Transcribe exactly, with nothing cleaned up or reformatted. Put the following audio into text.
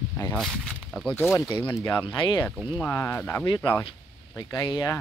Này thôi. Rồi cô chú anh chị mình dòm thấy cũng đã biết rồi. Thì cây.